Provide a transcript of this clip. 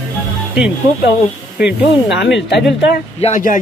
टिंकू पिंटू नाम मिलता जुलता है। या।